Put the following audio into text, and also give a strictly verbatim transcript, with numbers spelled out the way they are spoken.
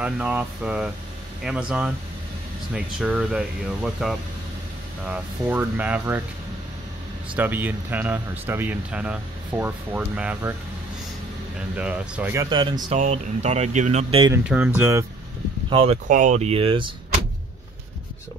Off uh, Amazon. Just make sure that you look up uh, Ford Maverick stubby antenna or stubby antenna for Ford Maverick. And uh, so I got that installed and thought I'd give an update in terms of how the quality is. So